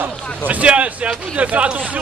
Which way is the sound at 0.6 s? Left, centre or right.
Right.